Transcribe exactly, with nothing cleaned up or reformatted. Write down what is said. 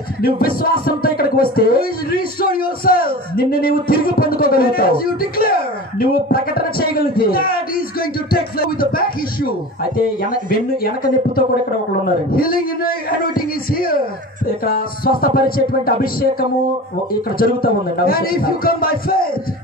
నువ్వు విశ్వాసంతో ఇక్కడికి వస్తే You will restore yourself. నిన్ను నీవు తిరిగి పొందుకోగలుగుతావు. And as you declare, నువ్వు ప్రకటన చేయగలిగితే that is going to take place with the back issue. అయితే ఎన వెన్ను వెనక నొప్పితో కూడా ఇక్కడ ఒకళ్ళు ఉన్నారు. Healing anointing is here. ఇక్కడ స్వస్థపరిచేటువంటి అభిషేకము ఇక్కడ జరుగుతూ ఉందండి. And if you come by faith,